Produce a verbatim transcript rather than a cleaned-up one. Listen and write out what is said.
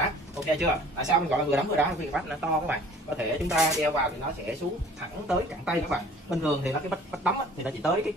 Ok chưa? Tại sao mình gọi là vừa đấm vừa đá? Vì vách nó to các bạn, có thể chúng ta đeo vào thì nó sẽ xuống thẳng tới cẳng tay các bạn. Bình thường thì nó cái vách, vách đấm thì nó chỉ tới cái.